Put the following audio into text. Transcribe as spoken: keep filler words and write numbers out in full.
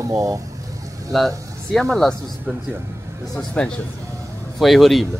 Como la, se llama la suspensión, the suspension. Fue horrible.